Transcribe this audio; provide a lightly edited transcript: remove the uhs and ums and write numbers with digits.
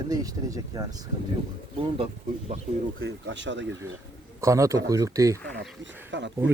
Değiştirecek yani, sıkıntı yok. Bunun da bak kuyruğu aşağıda geziyor. Kanat o, kuyruk değil. Kanat, kanat. Onu.